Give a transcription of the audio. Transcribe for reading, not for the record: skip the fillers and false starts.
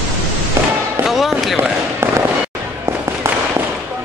Талантливая.